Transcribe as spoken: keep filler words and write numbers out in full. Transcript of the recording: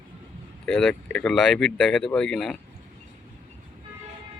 দেখা যাক একটা লাইভ হিট দেখাতে পারি কিনা।